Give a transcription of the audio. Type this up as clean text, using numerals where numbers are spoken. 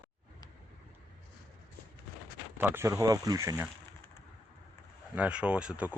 Так, чергове включення. Знайшов ось таку.